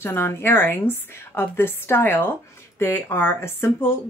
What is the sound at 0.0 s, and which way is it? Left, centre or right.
Speech, left.